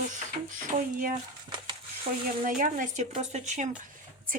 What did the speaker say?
Що є в наявності, просто чим.